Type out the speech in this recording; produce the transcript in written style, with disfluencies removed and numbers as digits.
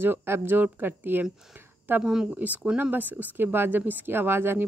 Absorb करती है। तब हम इसको ना बस उसके बाद जब इसकी आवाज़ आनी।